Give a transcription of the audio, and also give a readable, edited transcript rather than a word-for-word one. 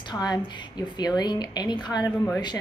Time you're feeling any kind of emotion.